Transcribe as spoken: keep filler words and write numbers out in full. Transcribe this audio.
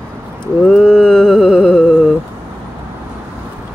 Ooh.